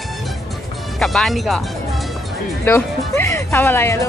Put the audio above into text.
กลับบ้านดีกว่า ดู ทำอะไรอะลูก